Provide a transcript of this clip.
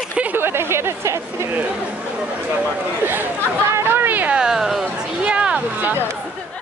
With a henna tattoo. Fried Oreos. Yum.